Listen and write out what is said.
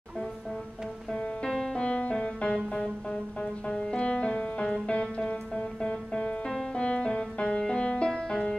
(no speech)